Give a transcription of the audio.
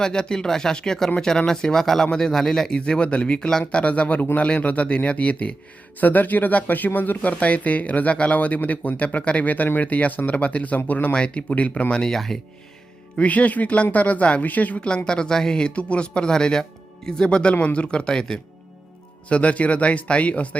राज्यातील शासकीय कर्मचाऱ्यांना सेवा कालामध्ये झालेल्या इजेबद्दल विकलांगता रजा व रुग्णालयीन रजा देण्यात येते. सदरची रजा कशी मंजूर करता येते, रजा कालावधीमध्ये कोणत्या प्रकारे वेतन मिळते, या संदर्भातील संपूर्ण माहिती पुढीलप्रमाणे आहे. विशेष विकलांगता रजा. विशेष विकलांगता रजा हे हेतू पुरस्पर झालेल्या इजेबद्दल मंजूर करता येते. सदरची रजा ही स्थायी, अस्थायी.